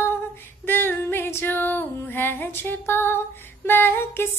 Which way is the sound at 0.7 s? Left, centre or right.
Left.